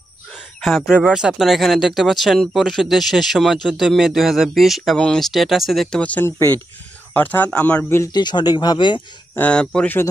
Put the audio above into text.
হ্যাঁ প্রিভিউয়ার্স, আপনারা এখানে দেখতে পাচ্ছেন পরিশোধের শেষ সময় 14 মে 2020 এবং স্ট্যাটাসে দেখতে পাচ্ছেন পেইড, অর্থাৎ আমার বিলটি সঠিকভাবে পরিশোধ।